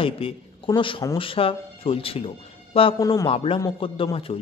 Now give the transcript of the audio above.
লাইফে কোনো সমস্যা চলছিল বা কোনো মামলা মোকদ্দমা চলছিল।